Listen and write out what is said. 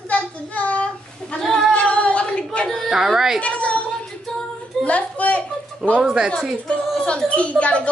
All right. Left foot. What was that T? It's on the T. You gotta go.